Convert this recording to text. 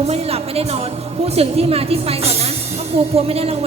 ไม่ได้หลับไม่ได้นอน พูดถึงที่มาที่ไปก่อนนะเพราะกูกลัวไม่ได้รางวัล